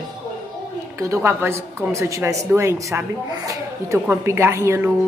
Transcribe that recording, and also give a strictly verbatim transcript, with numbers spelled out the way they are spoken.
Porque eu tô com a voz como se eu tivesse doente, sabe? E tô com uma pigarrinha no...